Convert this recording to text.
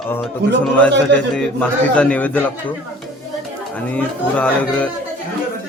टोकेश्वर महाराजासाठी असे मासलीचा नैवेद्य लागतो आणि फुलं हाल वगैरे.